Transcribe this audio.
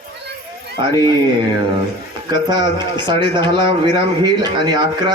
आणि कथा 10:30ला विराम घेईल आणि 11.